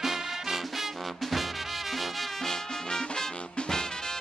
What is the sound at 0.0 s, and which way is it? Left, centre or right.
Music, centre.